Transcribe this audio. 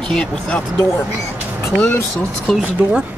Can't without the door being closed, so let's close the door.